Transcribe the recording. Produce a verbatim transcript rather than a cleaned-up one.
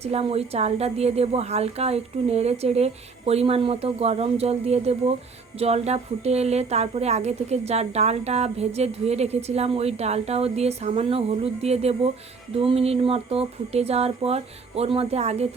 ছিলাম ওই চালটা দিয়ে দেব। হালকা একটু নেড়ে চেড়ে পরিমাণ মতো গরম জল দিয়ে দেব। জলটা ফুটে এলে তারপরে আগে থেকে যা ডালটা ভেজে ধুয়ে রেখেছিলাম ওই ডালটাও দিয়ে সামান্য হলুদ দিয়ে দেব। দু মিনিট মতো ফুটে যাওয়ার পর ওর মধ্যে আগে।